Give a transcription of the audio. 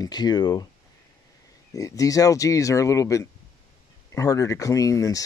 Q. These LGs are a little bit harder to clean than